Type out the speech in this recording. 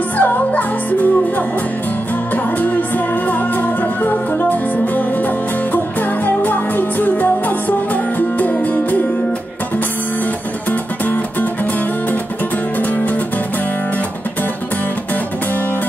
相談するの。軽い背中が心細いの。答えはいつでもその瞳に。